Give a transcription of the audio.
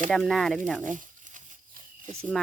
ไปดำหน้าได้พี่น้องเอ้ย จะสิมา